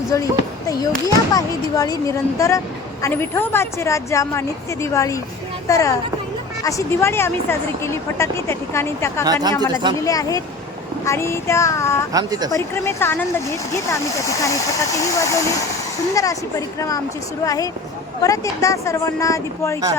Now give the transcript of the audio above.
उजळी. तर योगिया पाही दिवाळी निरंतर आणि विठोबाचे राज्य आम्हा नित्य दिवाळी. तर अशी दिवाळी आम्ही साजरी केली. फटाके त्या ठिकाणी त्या काकांनी आम्हाला दिलेले आहेत आणि त्या परिक्रमेचा आनंद घेत घेत आम्ही त्या ठिकाणी फटाकेही वाजवले. सुंदर अशी परिक्रमा आमची सुरू आहे. परत एकदा सर्वांना दीपावलीच्या.